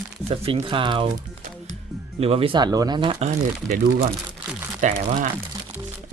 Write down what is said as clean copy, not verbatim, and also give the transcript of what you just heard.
สฟิงคาว หรือว่าวิสาโลนะนะเออเดี๋ยวดูก่อน แต่ว่า